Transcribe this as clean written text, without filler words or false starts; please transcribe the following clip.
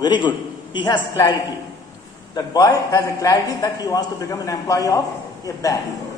Very good. He has clarity. That boy has a clarity that he wants to become an employee of a bank.